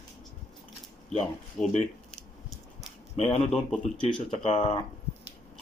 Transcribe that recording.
Yan, ube. May ano doon, puto cheese at saka.